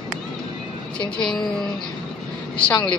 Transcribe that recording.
今天上礼。